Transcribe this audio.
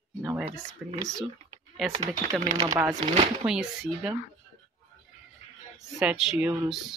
Não era esse preço. Essa daqui também é uma base muito conhecida. 7 euros.